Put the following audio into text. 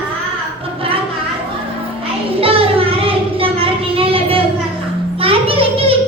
அப்பப்பா இந்த ஒரு மரம் இருக்கு, இந்த மரம் நிழல்ல போய் உட்காரலாம். மரத்தை வெட்டி.